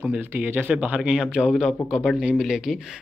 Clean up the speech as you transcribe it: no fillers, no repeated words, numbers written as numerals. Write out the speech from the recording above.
मिलती है। जैसे बाहर कहीं आप जाओगे तो आपको कबर्ड नहीं मिलेगी।